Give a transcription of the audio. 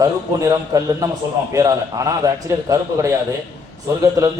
கருப்பு நிறம் கல்லுன்னு நம்ம சொல்றோம் பேரால. ஆனால் அது ஆக்சுவலி அது கருப்பு கிடையாது. சொர்க்கத்திலிருந்து.